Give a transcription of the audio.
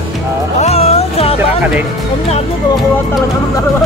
Oo, Picture ka din? Kami na, kuha-kuha talaga ng dalawa.